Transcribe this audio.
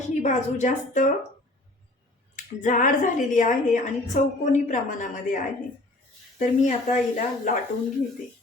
ही बाजू जास्त जाड झालेली आहे आणि चौकोनी प्रमाणामध्ये आहे, तर मी आता हिला लाटून घेते.